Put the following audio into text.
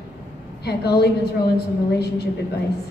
Heck, I'll even throw in some relationship advice.